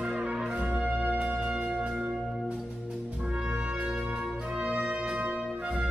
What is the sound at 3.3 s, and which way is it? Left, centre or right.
Music, right.